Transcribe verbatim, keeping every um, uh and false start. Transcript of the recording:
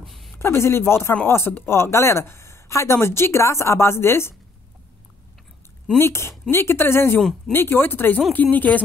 Pra ver se ele volta a farmar. Nossa, ó, galera, raidamos de graça a base deles. Nick, Nick trezentos e um, Nick oito três um, que nick é esse?